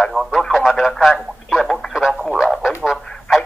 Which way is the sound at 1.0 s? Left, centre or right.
Centre.